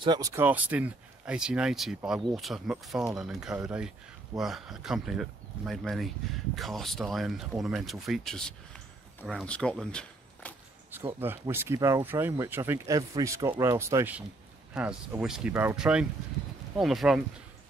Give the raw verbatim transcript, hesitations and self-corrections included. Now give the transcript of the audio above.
So that was cast in eighteen eighty by Walter McFarlane and Co. They were a company that made many cast iron ornamental features around Scotland. It's got the whiskey barrel train, which I think every ScotRail station has a whiskey barrel train. On the front,